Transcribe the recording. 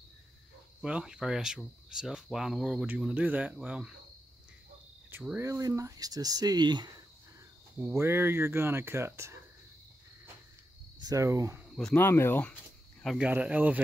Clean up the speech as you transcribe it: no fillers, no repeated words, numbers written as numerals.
Well, you probably ask yourself, why in the world would you want to do that? Well, it's really nice to see where you're gonna cut. So with my mill, I've got an elevator.